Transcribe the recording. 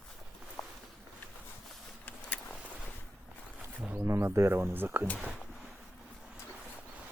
Воно на дерево не закинути.